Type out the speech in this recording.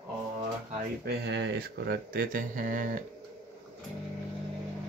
और हाई पे है, इसको रख देते हैं।